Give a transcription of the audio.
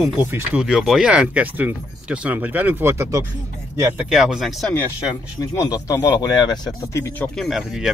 Home Office stúdióból jelentkeztünk. Köszönöm, hogy velünk voltatok. Gyertek el hozzánk személyesen, és mint mondottam, valahol elveszett a Tibi csoki, mert hogy ugye.